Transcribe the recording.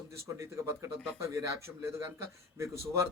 తీసుకొని నీతిగా బతకడం తప్ప వేరే ఆప్షన్ లేదు. కనుక మీకు సువార్త.